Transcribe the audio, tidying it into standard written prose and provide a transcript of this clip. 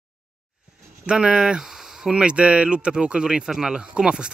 Dane, un meci de luptă pe o căldură infernală. Cum a fost?